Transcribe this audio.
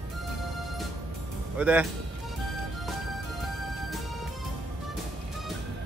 おいで。